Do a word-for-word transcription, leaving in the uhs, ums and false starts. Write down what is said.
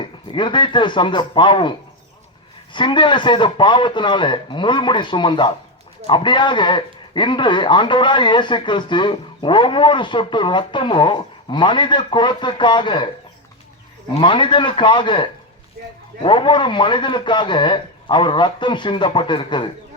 இருதயத்தில் சந்த பாவம், சிந்தையில செய்த பாவத்தினால முள்முடி சுமந்தார். அப்படியாக இன்று ஆண்டவராய் இயேசு கிறிஸ்து ஒவ்வொரு சொட்டு ரத்தமும் மனித குலத்துக்காக, மனிதனுக்காக, ஒவ்வொரு மனிதனுக்காக அவர் ரத்தம் சிந்தப்பட்டிருக்கிறது.